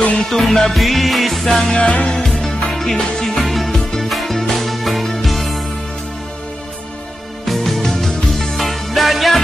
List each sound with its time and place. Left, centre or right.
0.3 s music: centre
1.7 s music: left
2.2 s music: centre
7.4 s music: centre